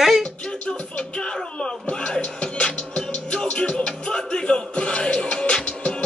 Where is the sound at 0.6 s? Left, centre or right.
Left.